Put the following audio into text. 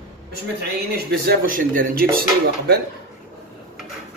باش ما تعينيش بزاف واش ندير، نجيب سنيوه قبل.